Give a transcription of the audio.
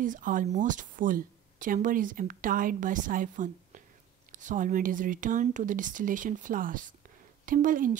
Is almost full. Chamber is emptied by siphon. Solvent is returned to the distillation flask. Thimble in.